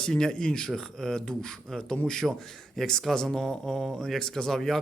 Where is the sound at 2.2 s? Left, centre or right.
Right.